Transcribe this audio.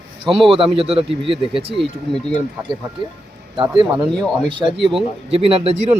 সম্ভবত আমি যতটা টিভিতে দেখেছি এইটুকু মিটিংয়ের ফাঁকে ফাঁকে, তাতে মাননীয় অমিত শাহজি এবং জেপি নাড্ডাজিরও।